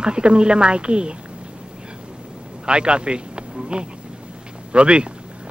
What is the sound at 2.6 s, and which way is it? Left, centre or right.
Speech, right.